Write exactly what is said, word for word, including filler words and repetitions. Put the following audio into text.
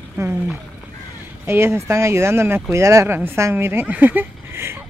Mm. Ellas están ayudándome a cuidar a Ramzán, miren.